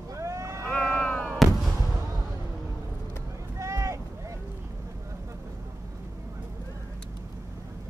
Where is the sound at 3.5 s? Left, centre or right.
Right.